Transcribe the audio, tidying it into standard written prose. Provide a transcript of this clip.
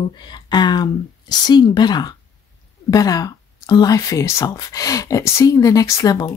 seeing better life for yourself, seeing the next level.